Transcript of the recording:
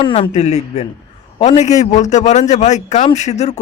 নামটি লিখবেন। অনেকেই বলতে পারেন যে ভাই কাম সিঁদুর।